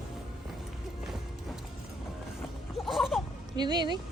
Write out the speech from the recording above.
ఇది.